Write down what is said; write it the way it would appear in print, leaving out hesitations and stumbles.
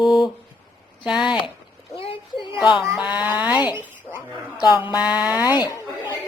ใช่ กล่องไม้ กล่องไม้